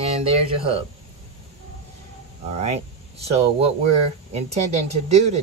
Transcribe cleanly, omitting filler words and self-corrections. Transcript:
And there's your hub. All right, so what we're intending to do